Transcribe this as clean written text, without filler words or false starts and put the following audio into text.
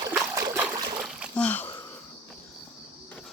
아우.